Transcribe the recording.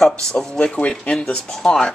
Cups of liquid in this pot.